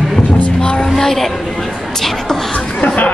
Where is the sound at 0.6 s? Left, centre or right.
Left.